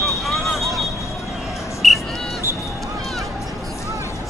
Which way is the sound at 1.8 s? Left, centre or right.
Centre.